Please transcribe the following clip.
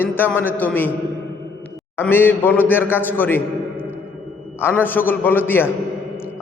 ইনতা মানে তুমি। আমি বলদিয়ার কাজ করি। আনা শগুল বলদিয়া।